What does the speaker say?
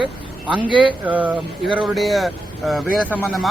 அங்கே இவர்களுடைய வேலை சம்பந்தமாக.